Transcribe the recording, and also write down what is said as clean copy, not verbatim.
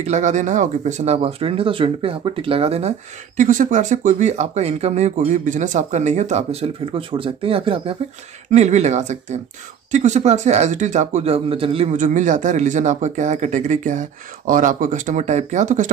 टिक लगा देना है। ऑक्यूपेशन आप स्टूडेंट है तो स्टूडेंट पे यहाँ पर टिक लगा देना है। ठीक उसी प्रकार से कोई भी आपका इनकम नहीं है, कोई भी बिजनेस आपका नहीं है तो आप इस वाले फील्ड को छोड़ सकते हैं या फिर आप यहाँ पे नील भी लगा सकते हैं। ठीक उसी प्रकार से as it is आपको जब जनरली जो मिल जाता है, रिलीजन आपका क्या है, कैटेगरी क्या है और आपका कस्टमर टाइप क्या है, तो कस्टमर।